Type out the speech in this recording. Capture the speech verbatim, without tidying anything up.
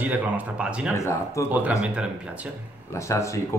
Con la nostra pagina. Esatto. Oltre a mettere mi piace. Lasciarci.